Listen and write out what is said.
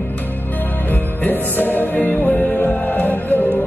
It's everywhere I go.